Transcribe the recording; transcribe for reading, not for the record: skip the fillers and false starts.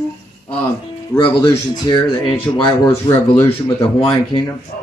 Revolutions here, the ancient White Horse Revolution with the Hawaiian Kingdom.